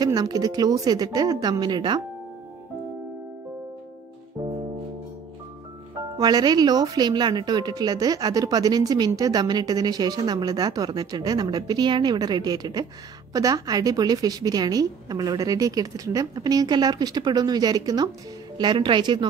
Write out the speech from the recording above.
നമുക്കിത് ക്ലോസ് ചെയ്തിട്ട് ദമ്മിനിടാം. വളരെ ലോ ഫ്ലെയിമിലാണ് കേട്ടോ ഇട്ടിട്ടുള്ളത്. അതൊരു 15 മിനിറ്റ് ദമ്മിനിട്ടതിന് ശേഷം നമ്മളിതാ തുറന്നിട്ടുണ്ട്. നമ്മുടെ ബിരിയാണി ഇവിടെ റെഡി ആയിട്ടുണ്ട്. അപ്പോൾ ഇതാ അടിപൊളി ഫിഷ് ബിരിയാണി നമ്മളിവിടെ റെഡിയാക്കി എടുത്തിട്ടുണ്ട്. അപ്പോൾ നിങ്ങൾക്ക് എല്ലാവർക്കും ഇഷ്ടപ്പെടുമെന്ന് വിചാരിക്കുന്നു. എല്ലാവരും ട്രൈ ചെയ്ത്.